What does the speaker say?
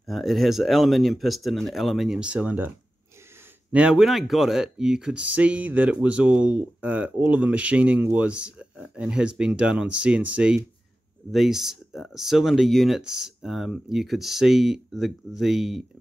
It has an aluminium piston and aluminium cylinder. Now, when I got it, you could see that it was all of the machining was and has been done on CNC. These cylinder units, you could see the